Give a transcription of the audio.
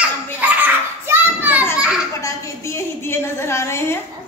यहाँ पे आपको पटाखे पटाखे दिए ही दिए नजर आ रहे हैं।